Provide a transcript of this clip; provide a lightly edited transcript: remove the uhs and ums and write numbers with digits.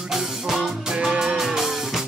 Beautiful day.